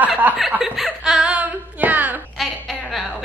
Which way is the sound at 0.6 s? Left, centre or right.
Centre.